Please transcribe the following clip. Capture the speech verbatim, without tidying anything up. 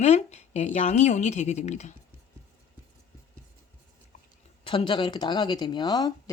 예, 양이온이 되게 됩니다. 전자가 이렇게 나가게 되면. 네.